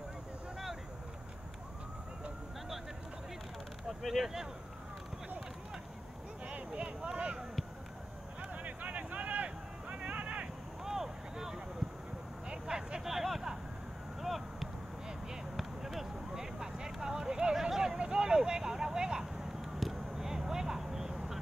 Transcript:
Watch mid here. Bien, bien, Jorge. Cerca, cerca, cerca. Bien, bien. Cerca, cerca, Jorge. Uno solo, uno solo. Ahora juega, ahora juega. Bien, juega.